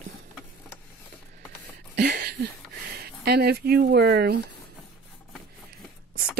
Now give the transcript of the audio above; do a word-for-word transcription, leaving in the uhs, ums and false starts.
And if you were